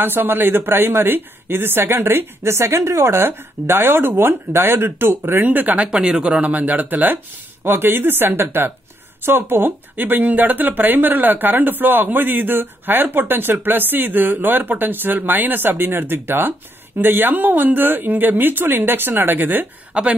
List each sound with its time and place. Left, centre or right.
0.0 s speech: right
5.9 s speech: centre